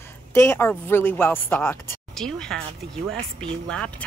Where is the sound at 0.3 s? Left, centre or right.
Centre.